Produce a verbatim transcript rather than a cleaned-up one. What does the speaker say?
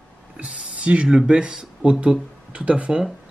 Si je le baisse auto, tout à fond,